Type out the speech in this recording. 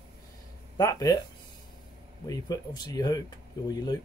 That bit where you put obviously your hoop or your loop.